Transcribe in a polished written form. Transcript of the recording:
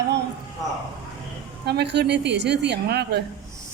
ถ้าไม่ขึ้นนี่เสียชื่อเสียงมากเลย